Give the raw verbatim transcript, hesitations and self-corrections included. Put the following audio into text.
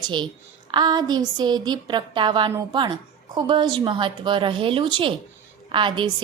છે. આ દિવસે દીપ પ્રગટાવવાનું પણ ખૂબ જ મહત્ત્વ રહેલું છે. આ દિવસે.